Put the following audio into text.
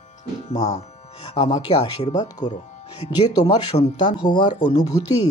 মা, আমাকে আশীর্বাদ করো যে তোমার সন্তান হওয়ার অনুভূতি।